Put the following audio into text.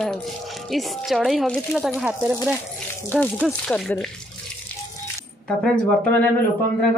ଇସ୍, ଚଢ଼େଇ ହଗିଥିଲା, ତାକୁ ହାତରେ ପୁରା ଘସ୍ ଘସ୍ କରିଦେଲେ। ତ ଫ୍ରେଣ୍ଡସ୍, ବର୍ତ୍ତମାନ ଆମେ ଲୋପାମୁଦ୍ରା।